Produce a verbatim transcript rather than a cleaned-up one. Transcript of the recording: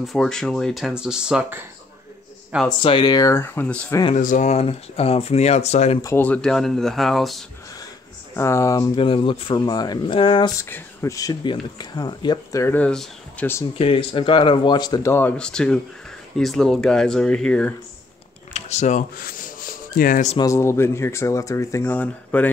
Unfortunately, it tends to suck outside air when this fan is on uh, from the outside and pulls it down into the house. Uh, I'm gonna look for my mask, which should be on the count. Yep, there it is, just in case. I've gotta watch the dogs too, these little guys over here. So, yeah, it smells a little bit in here 'cause I left everything on. But